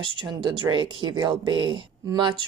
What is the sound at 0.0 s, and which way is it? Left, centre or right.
A woman's voice, right.